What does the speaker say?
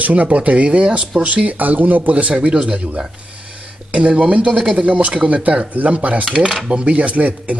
Es un aporte de ideas por si alguno puede serviros de ayuda. En el momento de que tengamos que conectar lámparas LED, bombillas LED en